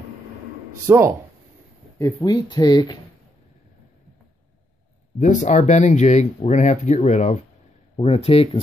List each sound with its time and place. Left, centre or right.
0.8 s speech: centre
2.0 s speech: centre
5.2 s speech: left